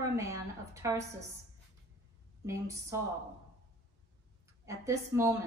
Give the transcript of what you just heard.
A man of Tarsus named Saul. At this moment,